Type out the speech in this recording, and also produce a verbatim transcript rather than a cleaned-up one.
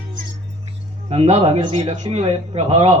Ganga Bhagirathi Lakshmi Prabhavrao.